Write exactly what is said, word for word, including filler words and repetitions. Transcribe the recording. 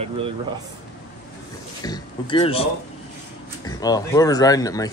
Really rough. Who cares? Well, oh, whoever's riding it might.